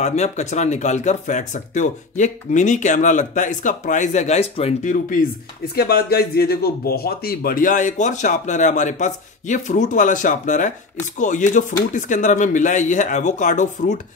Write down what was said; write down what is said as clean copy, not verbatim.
बाद में आप कचरा निकाल कर फेंक सकते हो। ये मिनी कैमरा लगता है, इसका प्राइस है गाइस 20 रुपीज। इसके बाद गाइस ये देखो बहुत ही बढ़िया एक और शार्पनर है हमारे पास, ये फ्रूट वाला शार्पनर है। इसको ये जो फ्रूट इसके अंदर हमें मिला है ये है एवोकाडो फ्रूट।